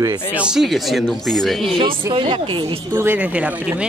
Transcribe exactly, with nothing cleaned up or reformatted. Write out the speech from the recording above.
Sigue siendo un pibe. Yo soy la que estuve desde la primera.